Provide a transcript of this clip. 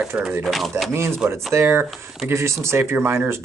I really don't know what that means, but it's there. It gives you some safety reminders.